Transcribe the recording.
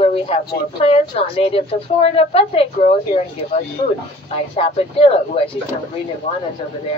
Where we have more plants not native to Florida, but they grow here and give us food, like sapodilla. Ooh, I see some green iguanas over there.